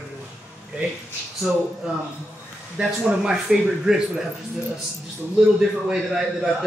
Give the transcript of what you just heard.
Okay, so that's one of my favorite grips, but I have just a little different way that I've